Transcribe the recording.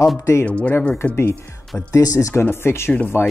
update or whatever it could be. But this is going to fix your device.